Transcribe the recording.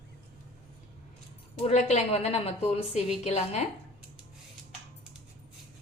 உருளைக்கிழங்கு வந்து நம்ம தோல் சீவிக்கலாங்க.